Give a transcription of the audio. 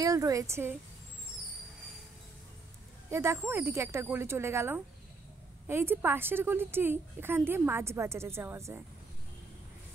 রয়েছে। এ দেখো, এদিকে একটা গলি চলে গেল। এই যে পাশের গলিটি, এখান দিয়ে মাছ বাজারে যাওয়া যায়।